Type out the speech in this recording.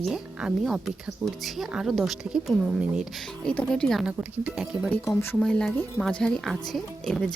আমি অপেক্ষা করছি আরও 10 থেকে 15 মিনিট। এই তরকারিটি রান্না করতে কিন্তু একেবারেই কম সময় লাগে, মাঝারি আছে। এবার।